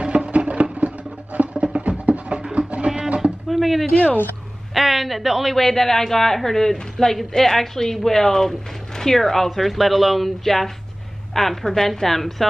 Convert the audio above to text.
Man, what am I gonna do? And the only way that I got her to, like, it actually will cure ulcers, let alone just prevent them. So.